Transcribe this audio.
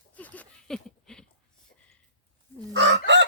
อืม